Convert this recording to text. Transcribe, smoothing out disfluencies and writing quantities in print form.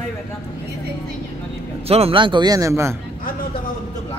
Solo en blanco vienen, va. Ah, no, está más bonito blanco.